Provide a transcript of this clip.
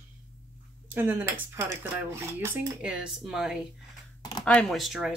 And then the next product that I will be using is my eye moisturizer.